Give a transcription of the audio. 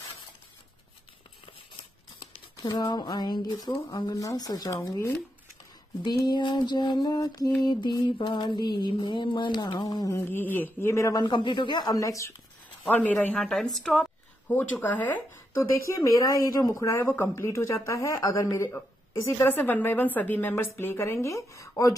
राम आएंगे तो अंगना सजाऊंगी, दिया जला के दिवाली मैं मनाऊंगी। ये मेरा 1 कंप्लीट हो गया। अब नेक्स्ट, और मेरा यहाँ टाइम स्टॉप हो चुका है। तो देखिए मेरा ये जो मुखड़ा है वो कंप्लीट हो जाता है। अगर मेरे इसी तरह से 1 बाय 1 सभी मेंबर्स प्ले करेंगे और।